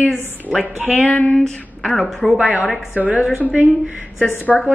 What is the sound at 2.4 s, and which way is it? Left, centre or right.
Speech, right.